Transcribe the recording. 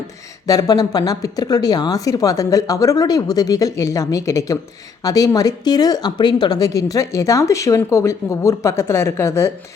தர்ப்பணம் பண்ணால் பித்தர்களுடைய ஆசீர்வாதங்கள், அவர்களுடைய உதவிகள் எல்லாமே கிடைக்கும். அதே மாதிரி திரு அப்படின்னு தொடங்குகின்ற ஏதாவது சிவன் கோவில் உங்கள் ஊர் பக்கத்தில் இருக்கிறது.